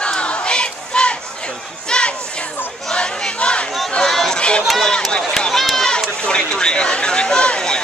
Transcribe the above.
Quarterback Blake Comet, number 23, Eric Hoyt.